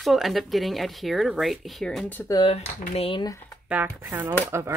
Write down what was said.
Will end up getting adhered right here into the main back panel of our